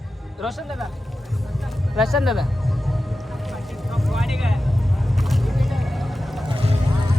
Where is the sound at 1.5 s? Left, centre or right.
Centre.